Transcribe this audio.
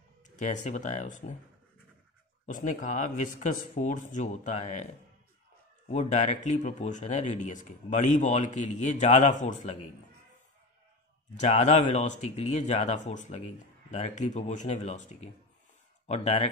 कैसे बताया उसने? उसने कहा विस्कस फोर्स जो होता है वो डायरेक्टली प्रोपोर्शन है रेडियस के। बड़ी बॉल के लिए ज़्यादा फोर्स लगेगी, ज़्यादा वेलोसिटी के लिए ज़्यादा फोर्स लगेगी, डायरेक्टली प्रोपोर्शन है वेलोसिटी के। और डायरेक्ट।